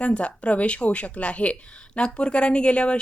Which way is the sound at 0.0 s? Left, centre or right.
Left.